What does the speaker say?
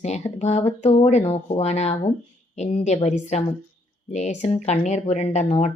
സ്നേഹഭാവത്തോടെ നോക്കുവാനാവും എന്റെ പരിശ്രമം. ലേശം കണ്ണീർ പുരണ്ട നോട്ടം.